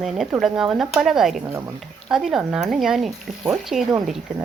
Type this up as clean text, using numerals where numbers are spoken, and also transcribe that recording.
തന്നെ തുടങ്ങാവുന്ന പല കാര്യങ്ങളുമുണ്ട്. അതിലൊന്നാണ് ഞാൻ ഇപ്പോൾ ചെയ്തുകൊണ്ടിരിക്കുന്നത്.